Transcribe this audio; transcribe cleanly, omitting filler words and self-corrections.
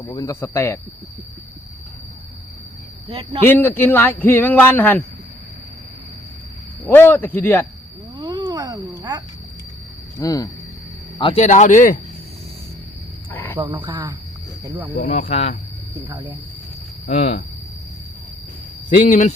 บ่เป็นตาสแต็ก เผ็ดเนาะ กินก็กินหลาย ขี้แมงวันหั่น โอ้ แต่ขี้เดียด ครับ เอาเจ๊ดาวดิ ปอกหน่อข่า ไปลวก ปอกหน่อข่า กินข้าวแลง เออ สิ่งนี้มัน